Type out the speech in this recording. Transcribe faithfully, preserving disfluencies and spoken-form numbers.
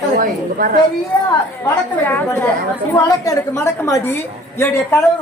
பெரிய வடக்கு வைக்க வடக்கு எனக்கு மடக்க மாட்டி என்னுடைய கணவர்.